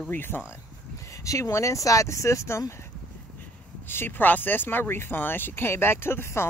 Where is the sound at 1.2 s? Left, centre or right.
Left.